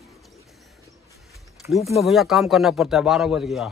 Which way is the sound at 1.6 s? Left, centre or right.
Centre.